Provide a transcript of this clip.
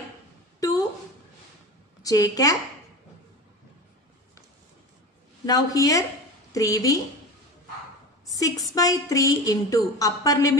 2 j cap. Now here 3v, 6 by 3 into upper limit.